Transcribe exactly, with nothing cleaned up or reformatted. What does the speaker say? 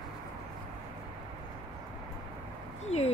Qui